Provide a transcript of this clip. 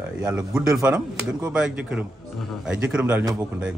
Yàlla guddal fanam, gën koo bàyyi ak jëkkëram. Waaye jëkkëram daal ñoo bokk ndey.